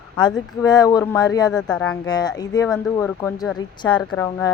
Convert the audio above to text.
அதுக்கு ஒரு மரியாதை தராங்க. இதே வந்து ஒரு கொஞ்சம் ரிச்சாக இருக்கிறவங்க.